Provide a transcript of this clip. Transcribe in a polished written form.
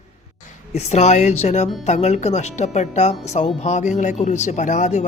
Israel ജനം തങ്ങൾക്ക് നഷ്ടപ്പെട്ട സൗഭാഗ്യങ്ങളെക്കുറിച്ച് പരാതി.